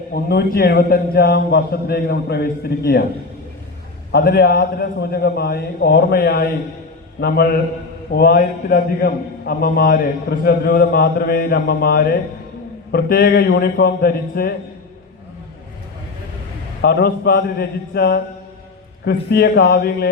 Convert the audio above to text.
375-ാം വർഷത്തിലേക്ക് നമ്മൾ പ്രവേശിച്ചിരിക്കുകയാണ്. അതിന്റെ ആദര സൂചകമായി, ഓർമ്മയായി നമ്മൾ 3000-ത്തിലധികം അമ്മമാര്, തൃശ്ശൂർ അതിരൂപത മാതൃവേദിയിലെ അമ്മമാര് പ്രത്യേക യൂണിഫോം ധരിച്ച് അർണോസ് പാദ്രി രചിച്ച ക്രിസ്തീയ കാവ്യങ്ങളെ.